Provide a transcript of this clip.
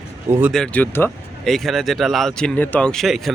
উহুদের যুদ্ধ। এইখানে যেটা লাল চিহ্নিত অংশ, এখানে।